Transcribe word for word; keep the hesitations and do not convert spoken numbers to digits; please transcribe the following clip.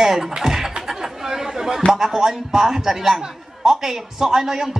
Makakuan pa, tsari lang. Okay, so ano yung